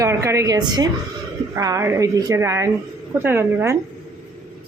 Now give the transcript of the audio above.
দরকারে গেছে। আর ওইদিকে রায়ান কোথায় গেল? রায়ান?